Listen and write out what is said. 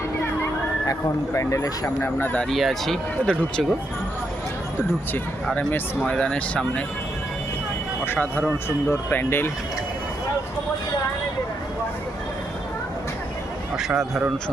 এখন প্যান্ডেলের সামনে আমরা দাঁড়িয়ে আছি। এই তো ঢুকছে গো, তো ঢুকছে। RMS ময়দানের সামনে অসাধারণ সুন্দর প্যান্ডেল, অসাধারণ।